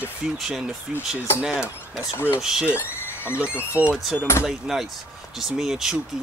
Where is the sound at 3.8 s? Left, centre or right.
Right.